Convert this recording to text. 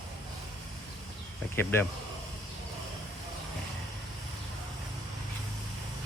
ตะเข็บเดิม